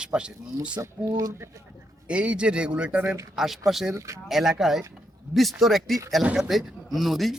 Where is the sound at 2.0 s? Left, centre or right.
Centre.